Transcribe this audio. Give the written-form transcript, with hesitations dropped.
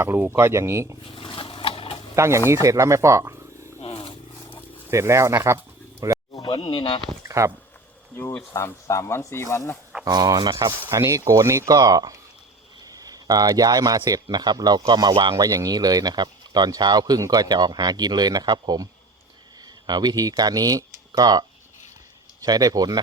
ากรูก็อย่างนี้ ตั้งอย่างนี้เสร็จแล้วไหมป้อ เสร็จแล้วนะครับ อยู่เหมือนนี่นะ ครับ อยู่3 วัน 4 วันนะ อ๋อนะครับ อันนี้โกนนี้ก็ย้ายมาเสร็จนะครับ เราก็มาวางไว้อย่างนี้เลยนะครับ ตอนเช้าผึ้งก็จะออกหากินเลยนะครับ ผมวิธีการนี้ก็ใช้ได้ผลนะ